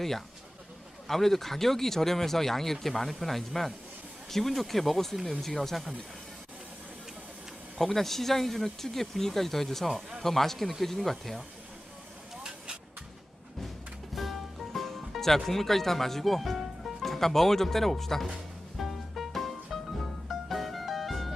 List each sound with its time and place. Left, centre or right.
1.0 s speech: centre
7.9 s speech: centre
12.4 s vehicle: centre
14.2 s music: centre
15.4 s speech: centre
18.8 s music: centre